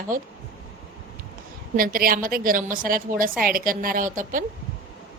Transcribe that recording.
आहोत. नंतर यामध्ये गरम मसाला थोडासा ॲड करणार आहोत आपण.